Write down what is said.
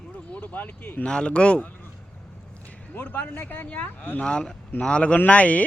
3 బాల్కి 4. 3 ball ఉన్నాయి కదా. నాలుగున్నాయి.